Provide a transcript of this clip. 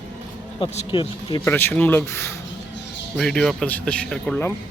আজকের প্রিপারেশনমূলক ভিডিও আপনাদের সাথে শেয়ার করলাম।